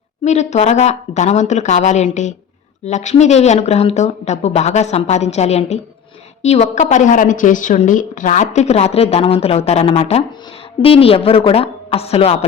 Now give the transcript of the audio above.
మీరు త్వరగా ధనవంతులు కావాలి అంటే, లక్ష్మీదేవి అనుగ్రహంతో డబ్బు బాగా సంపాదించాలి అంటే ఈ ఒక్క పరిహారాన్ని చేసి చూడండి. రాత్రికి రాత్రే ధనవంతులు అవుతారన్నమాట. దీన్ని ఎవ్వరు కూడా అస్సలు ఆపలేరు.